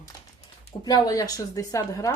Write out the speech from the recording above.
Купляла я 60 грам.